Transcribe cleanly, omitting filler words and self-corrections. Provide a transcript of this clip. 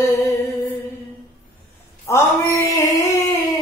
আমি।